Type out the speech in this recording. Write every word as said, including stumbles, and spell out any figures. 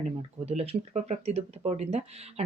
ಮಾಡ್ಕೋಬೋದು. ಲಕ್ಷ್ಮೀ ಕೃಪಾ ಪ್ರಾಪ್ತಿ ಧೂಪದ ಪೌಡ್ರಿಂದ.